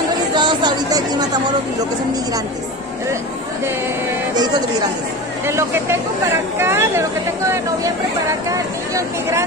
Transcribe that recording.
Registrado hasta ahorita aquí en Matamoros lo que son migrantes, de hijos de migrantes. De lo que tengo para acá, de lo que tengo de noviembre para acá, niños migrantes.